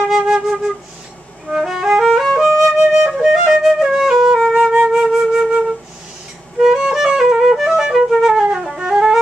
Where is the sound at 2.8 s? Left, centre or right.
Right.